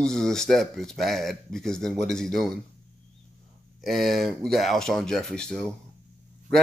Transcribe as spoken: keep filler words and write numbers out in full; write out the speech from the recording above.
Loses a step, it's bad because then what is he doing? And we got Alshon Jeffery still.